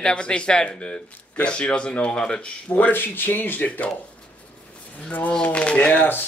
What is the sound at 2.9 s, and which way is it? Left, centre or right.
Speech, left.